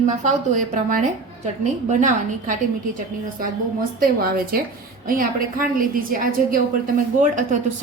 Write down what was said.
ફાવતું હોય એ પ્રમાણે ચટણી બનાવવાની. ખાટી મીઠી ચટણીનો સ્વાદ બહુ મસ્ત એવો આવે છે. અહીંયા આપણે ખાંડ લીધી છે. આ જગ્યા ઉપર તમે ગોળ અથવા તો